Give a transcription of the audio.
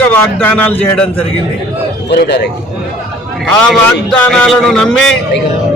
వాగ్దానాలు చేయడం జరిగింది. ఆ వాగ్దానాలను నమ్మి.